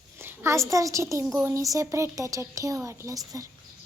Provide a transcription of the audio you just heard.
अस्तरची ती गोणी सेपरेट त्याच्यात ठेव वाटलंच तर.